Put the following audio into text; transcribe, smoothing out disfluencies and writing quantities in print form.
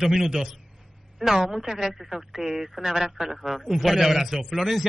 Minutos. No, muchas gracias a ustedes. Un abrazo a los dos. Un fuerte abrazo. Florencia.